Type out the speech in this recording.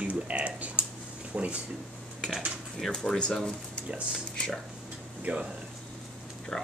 You at 22. Okay, and you're 47? Yes. Sure. Go ahead. Draw.